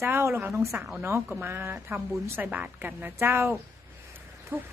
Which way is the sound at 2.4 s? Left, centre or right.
Right.